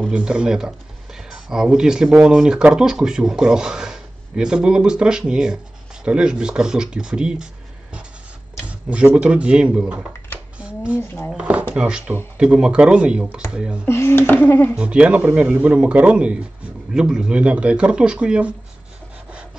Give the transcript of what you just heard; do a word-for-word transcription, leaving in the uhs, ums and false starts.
Интернета. А вот если бы он у них картошку всю украл, это было бы страшнее. Представляешь, без картошки фри уже бы труднее им было бы. Не знаю. А что? Ты бы макароны ел постоянно? Вот я, например, люблю макароны, люблю, но иногда и картошку ем.